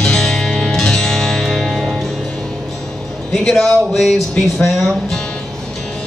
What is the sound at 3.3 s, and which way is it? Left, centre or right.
Speech, centre.